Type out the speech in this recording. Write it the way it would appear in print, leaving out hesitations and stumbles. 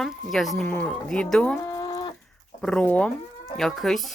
Я зніму відео про якийсь.